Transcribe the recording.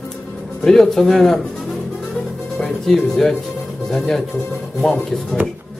Придется, наверное, пойти взять, занять у мамки скотч.